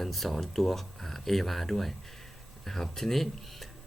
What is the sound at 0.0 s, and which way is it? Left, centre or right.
Speech, centre.